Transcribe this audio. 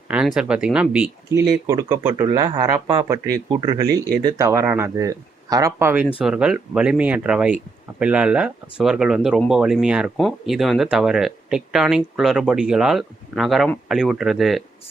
Answer பார்த்தீங்கன்னா B. கீழே கொடுக்கப்பட்டுள்ள ஹரப்பா பற்றிய கூற்றுகளில் எது தவறானது? ஹரப்பாவின் சுவர்கள் வலிமையற்றவை. அப்படிலாம் இல்லை, சுவர்கள் வந்து ரொம்ப வலிமையாக இருக்கும். இது வந்து தவறு. டெக்டானிக் குளறுபடிகளால் நகரம் அழிவுற்றது.